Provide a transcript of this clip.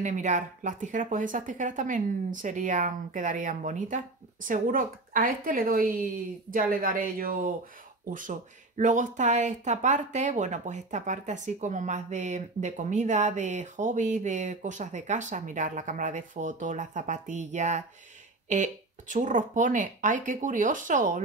Mirar las tijeras, pues esas tijeras también quedarían bonitas. Seguro, a este le doy, ya le daré yo uso. Luego está esta parte, bueno, pues esta parte así como más de comida, de hobby, de cosas de casa. Mirar la cámara de fotos, las zapatillas, churros pone. ¡Ay, qué curioso!